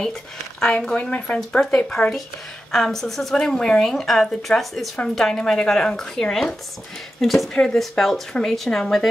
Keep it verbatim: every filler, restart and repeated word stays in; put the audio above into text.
I'm going to my friend's birthday party. Um, so this is what I'm wearing. Uh, the dress is from Dynamite. I got it on clearance. I just paired this belt from H and M with it.